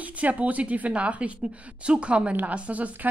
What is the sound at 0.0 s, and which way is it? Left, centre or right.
A woman's voice, right.